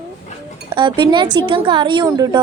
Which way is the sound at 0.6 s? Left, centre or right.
Right.